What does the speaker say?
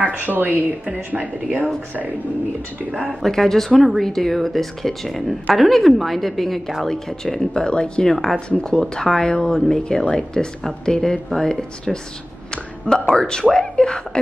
Actually finish my video because I need to do that. Like, I just want to redo this kitchen. I don't even mind it being a galley kitchen, but like, you know, add some cool tile and make it like just updated, but it's just the archway. I